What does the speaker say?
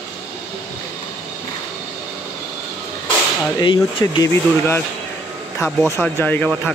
আর এই হচ্ছে দেবী দুর্গার বসার জায়গা বা থাকার।